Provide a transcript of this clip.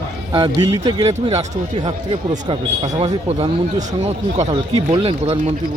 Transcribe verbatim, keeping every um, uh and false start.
আহ, দিল্লিতে গেলে তুমি রাষ্ট্রপতির হাত থেকে পুরস্কার পেলে, পাশাপাশি প্রধানমন্ত্রীর সঙ্গেও তুমি কথা বলে, কি বললেন প্রধানমন্ত্রী?